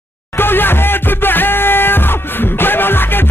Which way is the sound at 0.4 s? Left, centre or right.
Left.